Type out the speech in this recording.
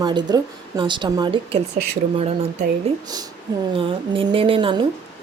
ಮಾಡಿದರು. ನಾಷ್ಟ ಮಾಡಿ ಕೆಲಸ ಶುರು ಮಾಡೋಣ ಅಂತ ಹೇಳಿ ನಿನ್ನೆನೇ ನಾನು.